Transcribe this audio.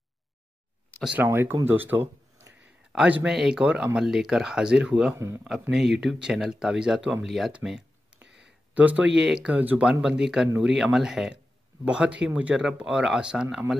अस्सलाम वालेकुम दोस्तों, आज मैं एक और अमल लेकर हाज़िर हुआ हूँ अपने YouTube channel तावीज़ात व अमलियात में। दोस्तों, ये एक ज़ुबान बंदी का नूरी अमल है, बहुत ही मुजर्रब और आसान अमल।